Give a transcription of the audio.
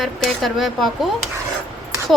మిరపకాయ, కరివేపాకు.